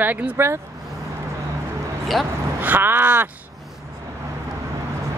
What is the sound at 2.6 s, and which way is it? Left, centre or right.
Speech, right.